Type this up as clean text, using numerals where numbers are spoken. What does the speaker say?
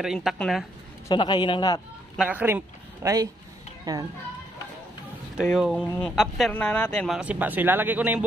Intact na. So nakahinang lahat. Naka-crimp. Okay? Yan. Ito yung after na natin mga kasipa. So ilalagay ko na yung